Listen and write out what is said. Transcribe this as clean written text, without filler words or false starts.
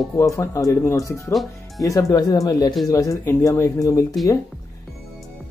Poco F1 और Redmi Note 6 Pro, ये सब डिवाइसेस हमें लेटेस्ट डिवाइसेस इंडिया में देखने को मिलती है।